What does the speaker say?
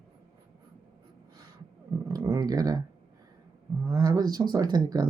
응, 그래. 할아버지 청소할 테니까.